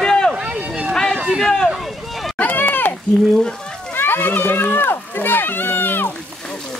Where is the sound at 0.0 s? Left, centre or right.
Centre.